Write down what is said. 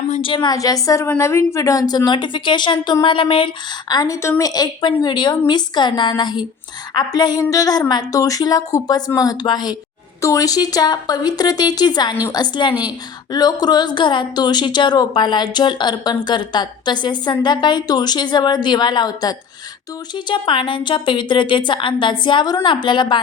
म्हणजे माझ्या सर्व नवीन व्हिडिओंचं नोटिफिकेशन तुम्हाला मिळेल आणि तुम्ही एक पण व्हिडिओ मिस करणार नाही. आपल्या हिंदू धर्मात तुळशीला खूपच महत्त्व आहे. तुळशीच्या पवित्रतेची जाणीव असल्याने लोक रोज घरात तुळशीच्या रोपाला जल अर्पण करतात, तसेच संध्याकाळी तुळशीजवळ दिवा लावतात. तुळशीच्या पानांच्या पवित्रतेचा अंदाज यावरून आपल्याला.